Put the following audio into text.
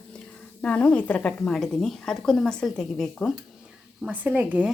ನಾನು ಈ ಥರ ಕಟ್ ಮಾಡಿದ್ದೀನಿ. ಅದಕ್ಕೊಂದು ಮಸಾಲೆ ತೆಗಿಬೇಕು. ಮಸಾಲೆಗೆ.